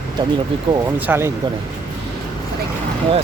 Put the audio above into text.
เจ้ามีรถวิโก้เขามีซาเล้งตัวนี้ เออ